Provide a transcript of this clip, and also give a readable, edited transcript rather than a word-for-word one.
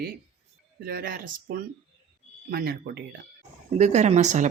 ഇതിലൊരു അര സ്പൂൺ മഞ്ഞൾപ്പൊടി ഇടാം. ഇത് ഗരം മസാല.